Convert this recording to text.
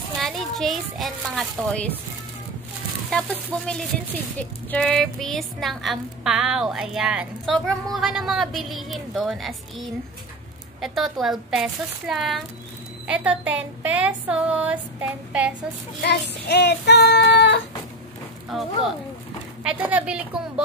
Nga ni Jace and mga toys. Tapos, bumili din si Jervis ng ampaw. Ayan. Sobrang mura ng mga bilihin doon. As in, ito, 12 pesos lang. Ito, 10 pesos. 10 pesos each. Tapos ito. Opo. Ito, nabili kong